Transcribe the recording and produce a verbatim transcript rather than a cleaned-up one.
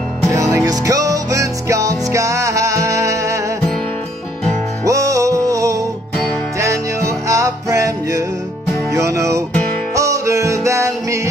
Telling us COVID's gone sky high. Whoa, Daniel, our premier, you're no older than me.